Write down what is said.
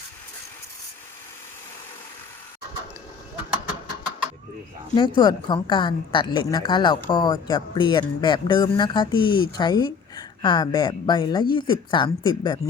ในส่วนของการตัดเหล็กนะคะ เราก็จะเปลี่ยนแบบเดิมนะคะที่ใช้ แบบใบละ 20-30 แบบ